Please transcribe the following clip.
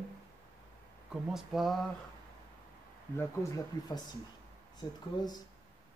Commence par la cause la plus facile. Cette cause,